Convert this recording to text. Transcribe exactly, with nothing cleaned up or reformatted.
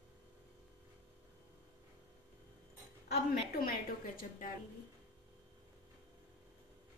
अब मैं tomato ketchup डालूंगी।